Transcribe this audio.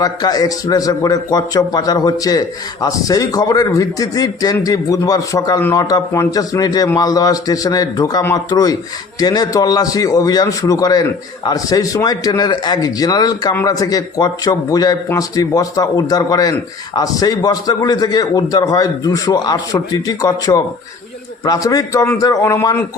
ফারাক্কা এক্সপ্রেসে করে কচ্ছপ পাচার হচ্ছে। আর সেই খবরের ভিত্তিতেই ট্রেনটি বুধবার সকাল 9টা 50 মিনিটে মালদহ স্টেশনে ঢোকা মাত্রই ট্রেনে তল্লাশি অভিযান শুরু করেন। আর সেই সময় ট্রেনের এক জেনারেল কামরা থেকে কচ্ছপ বোঝায় 5টি বস্তা উদ্ধার করেন। আর সেই বস্তাগুলি থেকে উদ্ধার হয় 268টি কচ্ছপ। প্রাথমিক তদন্তের অনুমান।